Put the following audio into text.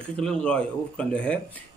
للغاية. وفقا لها.